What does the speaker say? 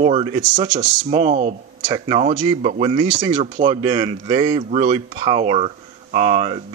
It's such a small technology, but when these things are plugged in, they really power.